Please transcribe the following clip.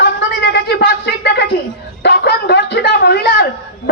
চান্দনি দেখেছি, পার্কস্ট্রিট দেখেছি। তখন ধর্ষিতা মহিলার